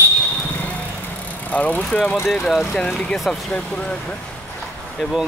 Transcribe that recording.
আর অবশ্যই আমাদের চ্যানেলটিকে সাবস্ক্রাইব করে রাখবেন এবং।